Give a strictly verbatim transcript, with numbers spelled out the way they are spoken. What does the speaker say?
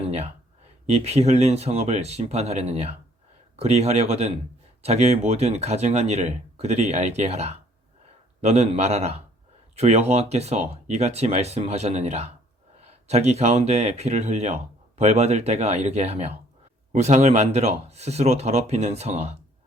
이 피 흘린 성읍을 심판하려느냐? 그리하려거든 자기의 모든 가증한 일을 그들이 알게 하라. 너는 말하라. 주 여호와께서 이같이 말씀하셨느니라. 자기 가운데에 피를 흘려 벌받을 때가 이르게 하며 우상을 만들어 스스로 더럽히는 성아.